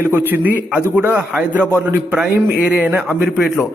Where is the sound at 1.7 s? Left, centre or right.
Right.